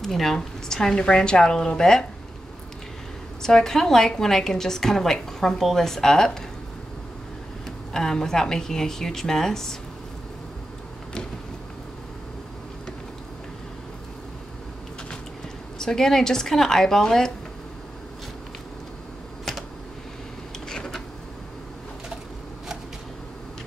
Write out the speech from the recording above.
You know, it's time to branch out a little bit. So I kind of like when I can just kind of like crumple this up without making a huge mess. So again, I just kind of eyeball it.